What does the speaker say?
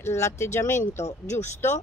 L'atteggiamento giusto.